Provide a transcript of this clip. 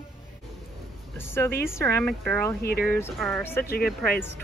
So these ceramic barrel heaters are such a good price,